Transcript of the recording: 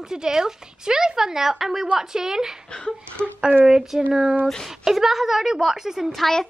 To do. It's really fun though, and we're watching Originals. Isabel has already watched this entire